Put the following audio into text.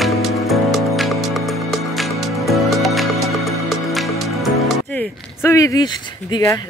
So we reached Digha.